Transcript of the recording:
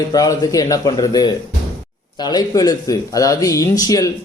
ப்ராப்ளத்துக்கு என்ன பண்றது? தலைப்பெழுத்து, அதாவது இனிஷியல்.